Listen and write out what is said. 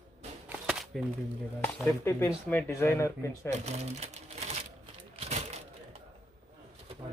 Pin भी मिलेगा। Safety pins में डिजाइनर पिन्स है। डिजाइन।